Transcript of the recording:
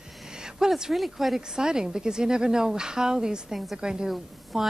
Well, it's really quite exciting because you never know how these things are going to find.